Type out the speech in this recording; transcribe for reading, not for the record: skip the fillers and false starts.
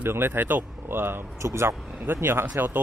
Đường Lê Thái Tổ, trục dọc rất nhiều hãng xe ô tô.